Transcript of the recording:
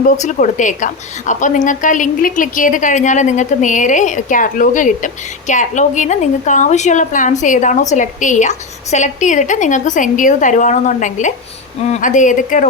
ബോക്സിൽ കൊടുത്തേക്കാം. അപ്പോൾ നിങ്ങൾക്ക് ആ ലിങ്കിൽ ക്ലിക്ക് ചെയ്ത് കഴിഞ്ഞാൽ നിങ്ങൾക്ക് നേരെ കാറ്റലോഗ് കിട്ടും. കാറ്റലോഗിൽ നിന്ന് നിങ്ങൾക്ക് ആവശ്യമുള്ള പ്ലാന്റ്സ് ഏതാണോ സെലക്ട് ചെയ്യുക. സെലക്ട് ചെയ്തിട്ട് നിങ്ങൾക്ക് സെൻഡ് ചെയ്ത് തരുവാണെന്നുണ്ടെങ്കിൽ അത് ഏതൊക്കെ.